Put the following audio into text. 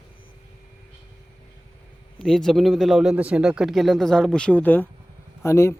हे जमिनीमध्ये लावल्यानंतर शेंडा कट केल्यानंतर झाड बुशी होतं आणि.